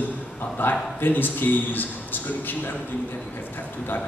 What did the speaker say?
Diabetes case, it's going to kill everything that you have type 2 diabetes.